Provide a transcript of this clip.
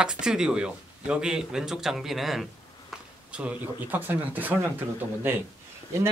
스튜디오요. 여기 왼쪽 장비는 저 이거 입학 설명 때 설명 들었던 건데 옛날.